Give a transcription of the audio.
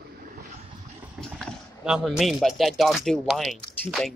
Not I mean, but that dog do whine too dang.